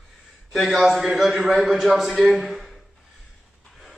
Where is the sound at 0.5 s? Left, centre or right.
Centre.